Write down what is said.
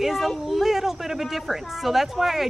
Is a little bit of a difference. So that's why I